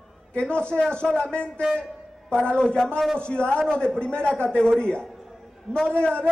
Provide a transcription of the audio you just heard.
Que no sea solamente para los llamados ciudadanos de primera categoría. No debe haber.